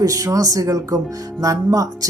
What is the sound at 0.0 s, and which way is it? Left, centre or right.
Speech, right.